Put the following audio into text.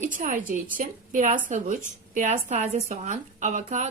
İç harcı için biraz havuç, biraz taze soğan, avokado.